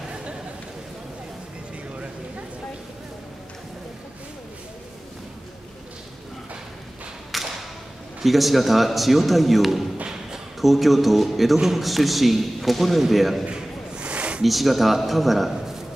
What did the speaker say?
東方千代大洋、東京都江戸川区出身、九重部屋。西方田原。